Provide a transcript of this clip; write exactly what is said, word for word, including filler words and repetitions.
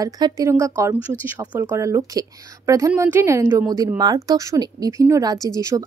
হর ঘর তিরঙ্গা কর্মসূচি সফল করার লক্ষ্যে প্রধানমন্ত্রী নরেন্দ্র মোদীর মার্গদর্শনে বিভিন্ন রাজ্যে যেসব।